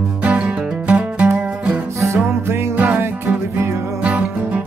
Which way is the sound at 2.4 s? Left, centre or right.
Right.